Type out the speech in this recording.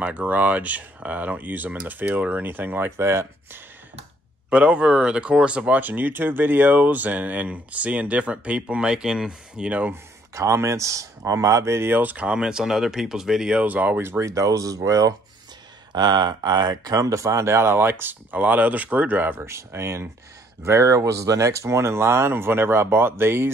My garage. I don't use them in the field or anything like that. But over the course of watching YouTube videos and seeing different people making, you know, comments on my videos, comments on other people's videos, I always read those as well. I come to find out I like a lot of other screwdrivers, and Wera was the next one in line of whenever I bought these.